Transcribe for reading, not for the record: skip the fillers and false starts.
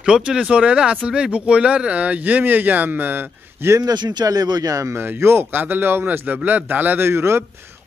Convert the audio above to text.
Ko'pchilik so'raydi, Asilbek, bu qo'ylar yem yeganmi? Yemda shunchalik bo'lganmi? Yo'q, qadrli obunachilar, bular dalada yurib,